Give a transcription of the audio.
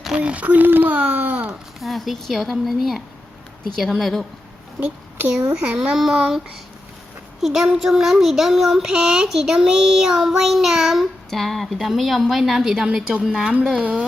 คุยขึ้นมา สีเขียวทำอะไรเนี่ย สีเขียวทำอะไรลูก นี่เขียวหันมามอง สีดำจมน้ำสีดำยอมแพ้สีดำไม่ยอมว่ายน้ำ จ้าสีดำไม่ยอมว่ายน้ำสีดำเลยจมน้ำเล